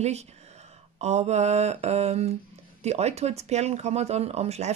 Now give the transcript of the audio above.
Aber die Altholzperlen kann man dann am Schleifen.